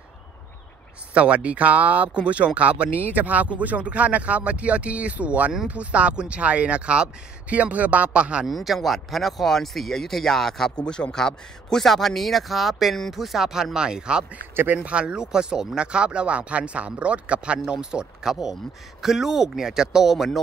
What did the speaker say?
สวัสดีครับคุณผู้ชมครับ วันนี้จะพาคุณผู้ชมทุกท่านนะครับ มาเที่ยวที่สวนพุทราคุณชัยนะครับ ที่อำเภอบางปะหันจังหวัดพระนครศรีอยุธยาครับคุณผู้ชมครับพุทราพันธุ์นี้นะครับเป็นพุทราพันธุ์ใหม่ครับ จะเป็นพันธุ์ลูกผสมนะครับ ระหว่างพันธุ์สามรสกับพันธุ์นมสดครับผมคือลูกเนี่ยจะโตเหมือนนม